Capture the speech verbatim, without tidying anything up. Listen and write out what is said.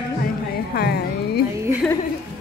Hi, hi, hi.